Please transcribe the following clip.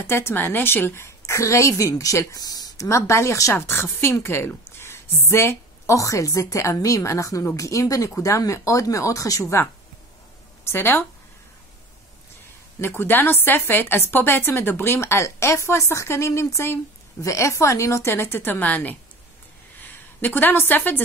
לתת מענה של craving, של מה בא לי עכשיו, דחפים כאלו. זה אוכל, זה טעמים, אנחנו נוגעים בנקודה מאוד מאוד חשובה. בסדר? נקודה נוספת, אז פה בעצם מדברים על איפה השחקנים נמצאים ואיפה אני נותנת את המענה. נקודה נוספת זה